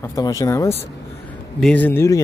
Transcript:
Avtomashinamiz benzinda yurgan.